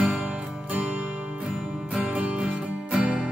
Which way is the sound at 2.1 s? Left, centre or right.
Centre.